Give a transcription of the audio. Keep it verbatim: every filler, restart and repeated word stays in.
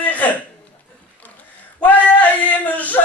ويا.